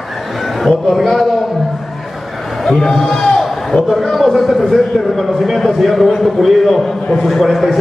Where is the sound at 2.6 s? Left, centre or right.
Centre.